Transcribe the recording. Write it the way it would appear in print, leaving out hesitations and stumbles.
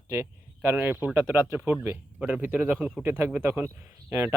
কারণ এই ফুলটা তো রাত্রে ফুটবে, ওটার ভিতরে যখন ফুটে থাকবে তখন।